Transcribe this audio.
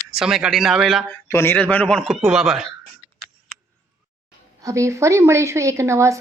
સમય કાઢીને આવેલા, તો નીરજભાઈનો પણ ખૂબ ખૂબ આભાર. હવે ફરી મળીશું એક નવા.